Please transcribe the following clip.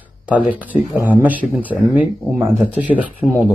طليقتي راه ماشي بنت عمي وما عندها حتى شي دخل في الموضوع.